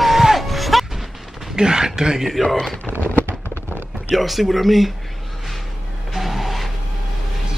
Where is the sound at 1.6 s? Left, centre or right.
Right.